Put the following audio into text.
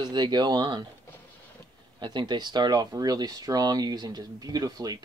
As they go on, I think they start off really strong using just beautifully